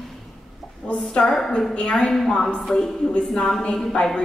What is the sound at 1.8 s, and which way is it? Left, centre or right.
Speech, left.